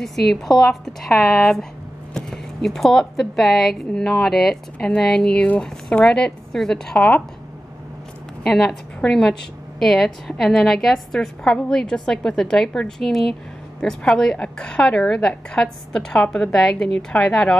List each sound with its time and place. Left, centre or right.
0.6 s a woman's voice: centre
4.7 s a woman's voice: centre
8.5 s a woman's voice: centre